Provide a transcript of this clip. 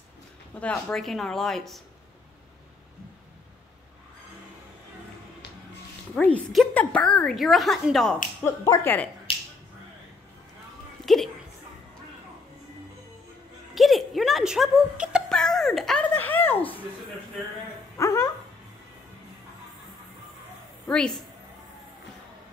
Without breaking our lights. Reese, get the bird. You're a hunting dog. Look, bark at it. Get it. Get it. You're not in trouble. Get the bird out of the house. Just sitting there staring at it? Uh-huh. Reese.